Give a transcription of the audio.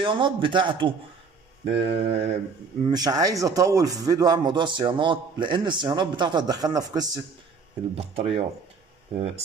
الصيانات بتاعته مش عايز أطول في الفيديو عن موضوع الصيانات، لأن الصيانات بتاعته هتدخلنا في قصة البطاريات.